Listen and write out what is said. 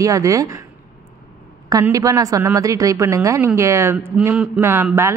தெரியாது. கண்டிப்பாக நான் சொன்ன மாதிரி ட்ரை பண்ணுங்கள். நீங்கள் இன்னும் பேலன்ஸ்.